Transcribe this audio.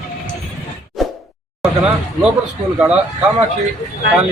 పక్కన local school కాడ Kamakshi colony.